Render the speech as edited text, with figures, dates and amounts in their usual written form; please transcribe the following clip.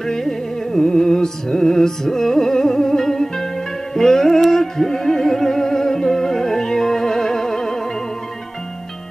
を誘う車や。